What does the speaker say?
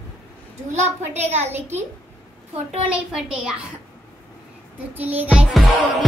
झूला फटेगा लेकिन फोटो नहीं फटेगा। तो चलिए गाइस इसको अभी।